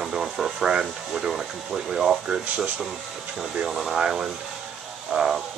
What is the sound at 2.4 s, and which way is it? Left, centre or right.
Speech, right.